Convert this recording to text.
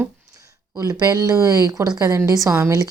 ఉల్లిపాయలు వేయకూడదు కదండి స్వామిలకి.